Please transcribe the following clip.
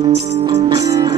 (no speech)